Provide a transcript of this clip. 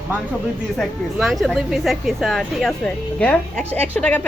মাংস দুই পিস এক পিস। মাংস দুই পিস এক পিস, হ্যাঁ ঠিক আছে। ওকে। 100 টাকা।